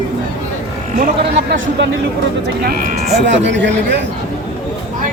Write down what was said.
মনে করেন আপনার সুতানির উপরে বেচে কিনা। সুতান।